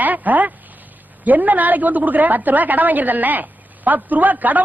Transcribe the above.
ஆ? என்ன நாளைக்கு வந்து குடுக்குற? 10 ரூபாய் கடன் வாங்கிருந்தேன். 10 ரூபாய் கடன்.